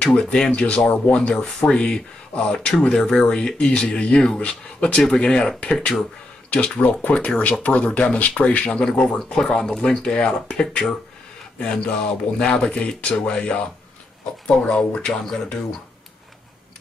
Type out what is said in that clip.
Two advantages are, one, they're free, two, they're very easy to use. Let's see if we can add a picture just real quick here as a further demonstration. I'm going to go over and click on the link to add a picture, and we'll navigate to a photo, which I'm going to do.